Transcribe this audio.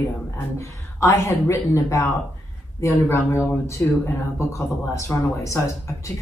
And I had written about the Underground Railroad too in a book called The Last Runaway. So I was